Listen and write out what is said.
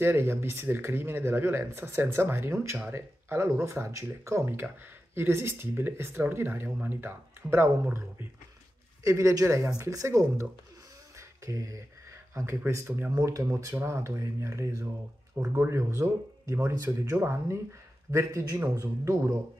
Gli abissi del crimine e della violenza senza mai rinunciare alla loro fragile, comica, irresistibile e straordinaria umanità. Bravo Morlupi. E vi leggerei anche il secondo, che anche questo mi ha molto emozionato e mi ha reso orgoglioso, di Maurizio De Giovanni, vertiginoso, duro.